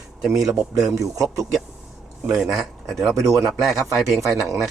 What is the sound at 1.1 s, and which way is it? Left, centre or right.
Speech, right.